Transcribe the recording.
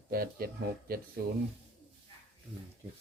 87670 7